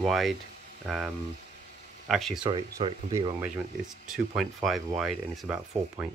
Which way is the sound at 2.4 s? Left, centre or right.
Right.